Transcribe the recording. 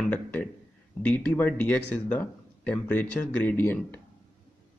Conducted. Dt by dx is the temperature gradient.